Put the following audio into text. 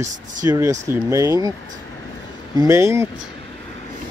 Seriously maimed.